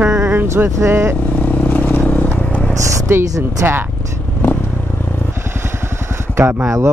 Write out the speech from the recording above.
Turns with it, stays intact. Got my